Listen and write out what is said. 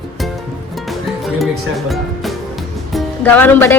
એ mixer બનાવે. ગવાનું.